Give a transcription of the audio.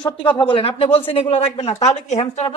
সত্যি কথা বলেন, আপনি বলছেন এগুলো রাখবেন না, তাহলে কি হ্যামস্টার?